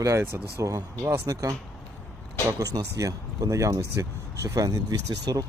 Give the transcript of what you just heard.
Являється до свого власника. Також у нас є по наявності Шифенги 240.